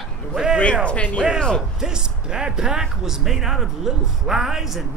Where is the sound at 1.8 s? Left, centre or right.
Centre.